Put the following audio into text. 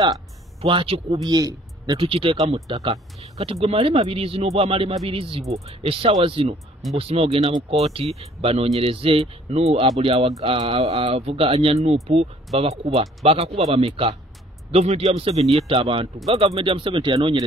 Twakikubye ne tukiteeka mu ttaka. Kati gwe Male Mabirizi n'obwamale Mabirizi bwo essaawa zino mbusima ogenda mu kkooti banoonyereze buli avuganya NUP babakuba, bakakuba bameka? Gavumenti ya Museveni yetta abantu nga gavumenti ya Museveni teyanoonyereza.